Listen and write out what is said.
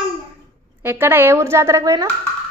ఎక్కడ ఏ ఊరు జాతరకు పోయినా?